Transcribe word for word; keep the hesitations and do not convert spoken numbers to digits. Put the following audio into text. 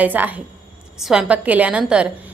आहे. स्वयंपाक केल्यानंतर.